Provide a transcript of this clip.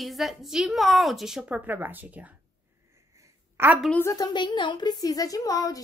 Precisa de molde. Deixa eu pôr pra baixo aqui, ó. A blusa também não precisa de molde.